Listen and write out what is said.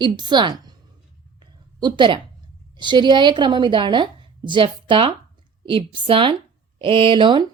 ഇബ്സാൻ. ഉത്തരം ശരിയായ ക്രമം ഇതാണ്: ജഫ്ത, ഇബ്സാൻ, ഏലോൻ,